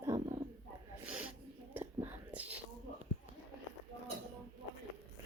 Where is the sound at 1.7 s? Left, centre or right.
Centre.